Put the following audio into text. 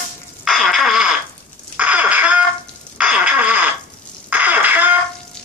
请注意，列车，请注意，列车。